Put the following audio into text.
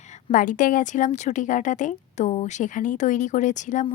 বাড়িতে গেছিলাম ছুটি কাটাতে, তো সেখানেই তৈরি করেছিলাম।